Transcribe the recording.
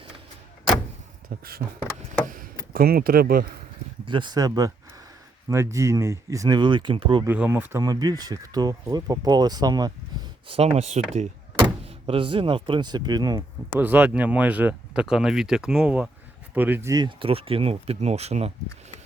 Так що, кому треба для себе надійний і з невеликим пробігом автомобільчик, то ви попали саме сюди. Резина, в принципі, ну, задня майже така на вид як нова, впереді трошки, ну, підношена.